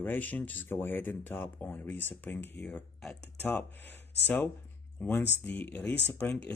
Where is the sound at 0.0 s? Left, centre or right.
Left.